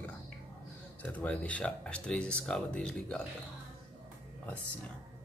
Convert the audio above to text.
Certo? Vai deixar as três escalas desligadas. Assim, ó.